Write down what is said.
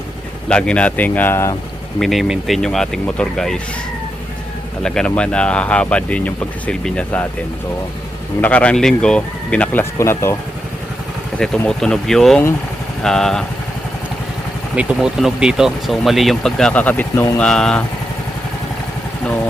Lagi nating mini-maintain yung ating motor, guys. Talaga naman hahaba din yung pagsisilbi niya sa atin. So, nung nakaraang linggo, binaklas ko na to kasi tumutunog yung may tumutunog dito. So mali yung pagkakakabit nung